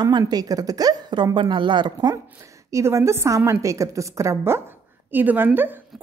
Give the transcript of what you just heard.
சாமான் தேய்க்கிறதுக்கு ரொம்ப நல்லாயிருக்கும். இது வந்து சாமான் தேய்க்கிறது ஸ்க்ரப்பு. இது வந்து.